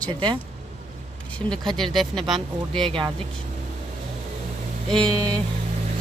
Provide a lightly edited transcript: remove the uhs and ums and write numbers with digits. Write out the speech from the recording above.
Şimdi Kadir, Defne, ben Ordu'ya geldik.